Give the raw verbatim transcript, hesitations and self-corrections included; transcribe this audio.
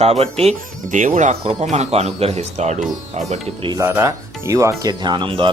కాబట్టి దేవుడు ఆ కృప మనకు అనుగ్రహిస్తాడు. కాబట్టి ప్రియులారా, ఈ వాక్య ధ్యానం ద్వారా.